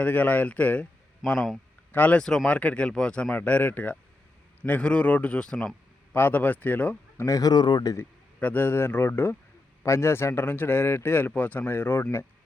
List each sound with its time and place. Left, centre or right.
0.0 s speech: left
1.2 s speech: centre
1.9 s speech: centre
6.1 s speech: left
7.3 s speech: left
8.4 s speech: left